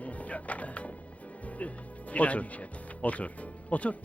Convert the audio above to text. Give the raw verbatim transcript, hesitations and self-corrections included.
Otur. Günaydın şef. Otur. Otur.